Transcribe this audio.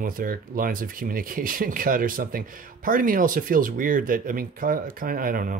With their lines of communication cut or something. Part of me also feels weird that, I mean, kind of, I don't know.